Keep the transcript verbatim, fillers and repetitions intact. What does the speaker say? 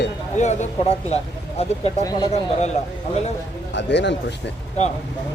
ಅಯ್ಯೋ, ಅದು ಕೊಡಕ್ಲ, ಅದು ಕಟ್ ಆಫ್ ಮಾಡಕ್ ಬರಲ್ಲ ಆಮೇಲೆ. ಅದೇ ನನ್ನ ಪ್ರಶ್ನೆ. ಹಾಂ.